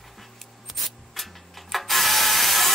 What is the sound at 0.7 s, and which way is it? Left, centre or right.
Ratchet, centre.